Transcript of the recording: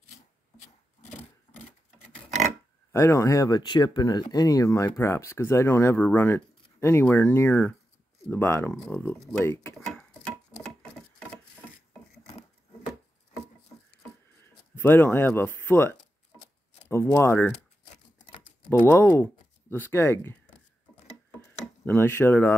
I don't have a chip in any of my props because I don't ever run it anywhere near the bottom of the lake. If I don't have a foot of water below the skeg, then I shut it off.